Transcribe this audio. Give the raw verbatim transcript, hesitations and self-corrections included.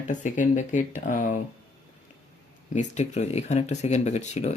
একটা second bracket mistake রয়েছে, এখানে একটা সেকেন্ড ব্র্যাকেট ছিল।